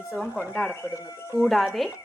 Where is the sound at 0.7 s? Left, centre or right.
Left.